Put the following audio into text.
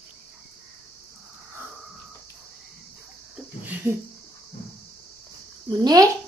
Munni.